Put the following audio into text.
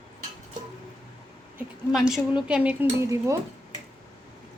মাংসগুলোকে আমি এখন দিয়ে দিব।